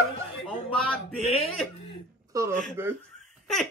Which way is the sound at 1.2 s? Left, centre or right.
Left.